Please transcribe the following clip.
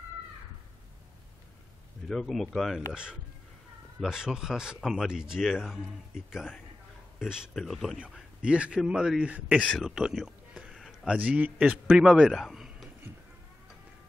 Mirad cómo caen las hojas, amarillean y caen. Es el otoño. Y es que en Madrid es el otoño. Allí es primavera.